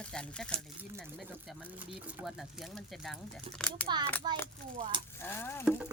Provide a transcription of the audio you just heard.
จันจะก็ได้ยินนั่นไม่ดอกแต่มันบีบขวดน่ะเสียงมันจะดังจ้ะ หนูปาดไวกว่า อ้าวหนู